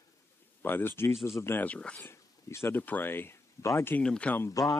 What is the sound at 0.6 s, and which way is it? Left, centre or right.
Speech, left.